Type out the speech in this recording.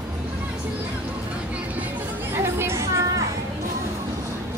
ไอศครีมค่ะ